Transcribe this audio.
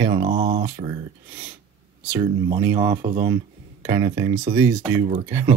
Off or certain money off of them kind of thing. So these do work out a